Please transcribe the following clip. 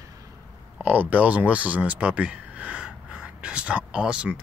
All the bells and whistles in this puppy. Just awesome.